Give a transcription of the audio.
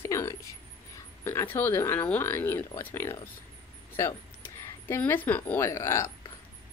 Sandwich. When I told them I don't want onions or tomatoes. So they messed my order up.